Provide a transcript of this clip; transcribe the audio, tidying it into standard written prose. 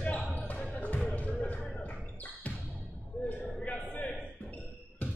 We got six.